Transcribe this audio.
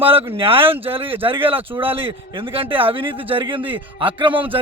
న్యాయం జరిగేలా చూడాలి. ఎందుకంటే అవినీతి జరిగింది, అక్రమం.